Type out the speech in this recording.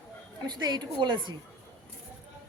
আমি শুধু এইটুকু বলেছি।